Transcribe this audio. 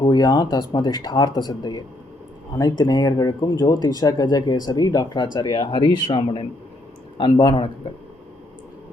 பூயா தஸ்மதிஷ்டார்த்த சித்தையே. அனைத்து நேயர்களுக்கும் ஜோதிஷ கஜகேசரி டாக்டர் ஆச்சாரியா ஹரீஷ் ராமனின் அன்பான வணக்கங்கள்.